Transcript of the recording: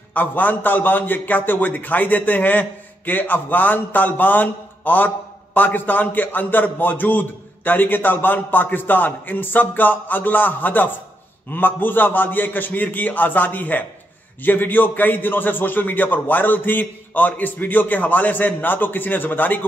अफगान तालिबान ये कहते हुए दिखाई देते हैं कि अफगान तालिबान और पाकिस्तान के अंदर मौजूद तहरीक तालिबान पाकिस्तान, इन सब का अगला हदफ मकबूजा वादी कश्मीर की आज़ादी है। ये वीडियो कई दिनों से सोशल मीडिया पर वायरल थी और इस वीडियो के हवाले से ना तो किसी ने जिम्मेदारी।